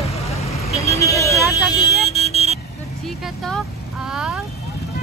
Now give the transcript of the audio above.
जल्दी सब्सक्राइब कर दीजिए। तो ठीक है, तो आप।